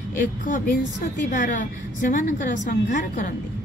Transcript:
21 ବାର ସେମାନଙ୍କର ସଂହାର କରନ୍ତି।